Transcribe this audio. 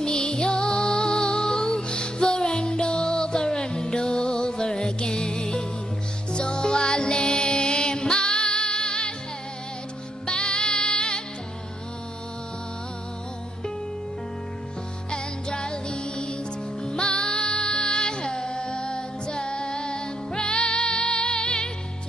Me over and over and over again. So I lay my head back down and I lift my hands and pray.